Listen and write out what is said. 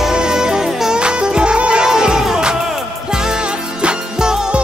Plastic.